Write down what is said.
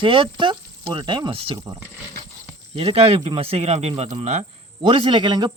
சேர்த்து ஒரு டைம் மசிச்சுக்க போகிறோம். எதுக்காக இப்படி மசிக்கிறோம் அப்படின்னு பார்த்தோம்னா, ஒரு சில கிழங்கு.